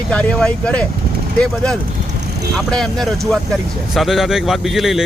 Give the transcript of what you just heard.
કાર્યવાહી કરે તે બદલ આપણે એમને રજૂઆત કરી છે. સાથે સાથે એક વાત બીજી લઈ.